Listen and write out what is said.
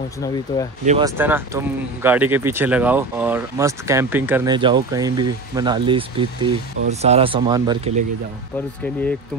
पहुंचना भी तो है। ये मस्त है ना, तुम गाड़ी के पीछे लगाओ और मस्त कैंपिंग करने जाओ कहीं भी, मनाली, स्पीति, और सारा सामान भर के लेके जाओ। पर उसके लिए एक।